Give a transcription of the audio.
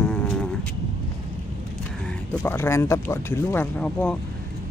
Nah, itu kok rentep kok di luar apa?